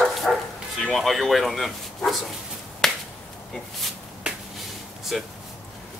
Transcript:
So you want all your weight on them. So, boom. That's it.